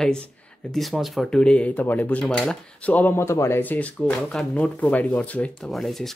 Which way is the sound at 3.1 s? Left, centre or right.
Left.